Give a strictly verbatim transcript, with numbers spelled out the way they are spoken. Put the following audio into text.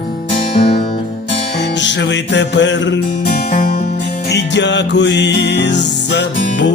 Живи тепер і дякуй за.